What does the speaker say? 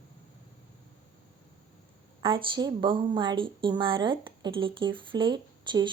આ છે બહુમાળી ઇમારત એટલે કે ફ્લેટ જે.